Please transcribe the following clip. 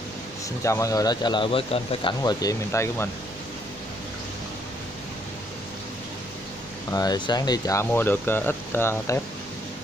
Xin chào mọi người đã trở lại với kênh Cây Cảnh và Chuyện miền Tây của mình. Sáng đi chợ mua được ít tép.